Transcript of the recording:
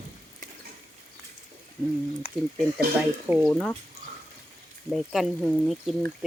กินเป็นแต่ใบโพเนาะ ใบกันหุงนี่กินเป